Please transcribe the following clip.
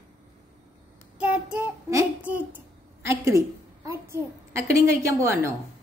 Ice cream. Ice cream കഴിക്കാൻ പോവാനോ?